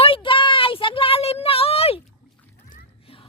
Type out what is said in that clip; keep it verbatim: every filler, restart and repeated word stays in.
Oy guys, ang lalim na oy!